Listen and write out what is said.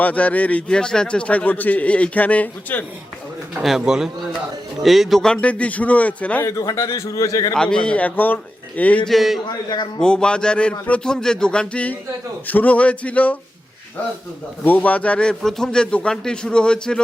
বাজারের ইতিহাস নেওয়ার চেষ্টা করছি এইখানে। হ্যাঁ বলেন, এই দোকানটা দিয়ে শুরু হয়েছে না? এই দোকানটা দিয়ে শুরু হয়েছে এখানে। আমি এখন এই যে বউবাজারের প্রথম যে দোকানটি শুরু হয়েছিল, বউবাজারের প্রথম যে দোকানটি শুরু হয়েছিল।